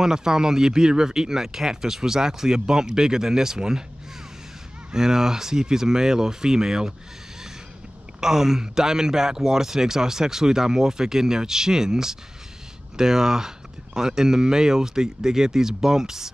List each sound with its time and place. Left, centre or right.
0.0 s speech: right
4.9 s speech: centre
8.2 s speech: centre